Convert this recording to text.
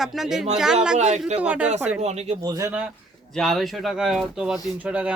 আপনাদের যার লাগবে দ্রুত অর্ডার করেন। অনেকে বোঝে না যে 250 টাকা হয়তো বা 300 টাকা।